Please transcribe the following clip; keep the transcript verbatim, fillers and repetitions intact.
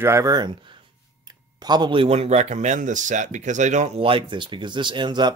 And probably wouldn't recommend this set because I don't like this, because this ends up